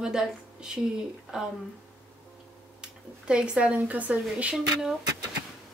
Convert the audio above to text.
That she takes that in consideration, you know.